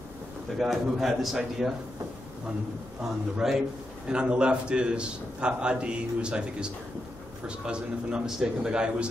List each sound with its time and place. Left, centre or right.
0.6 s a man's voice: centre
3.0 s a man's voice: centre